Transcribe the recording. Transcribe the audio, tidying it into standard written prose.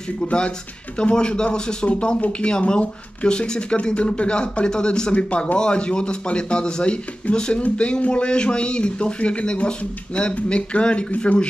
Dificuldades. Então vou ajudar você a soltar um pouquinho a mão, porque eu sei que você fica tentando pegar a palhetada de samba e pagode e outras palhetadas aí, e você não tem um molejo ainda, então fica aquele negócio, né, mecânico, enferrujado.